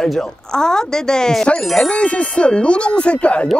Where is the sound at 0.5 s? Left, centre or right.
Centre.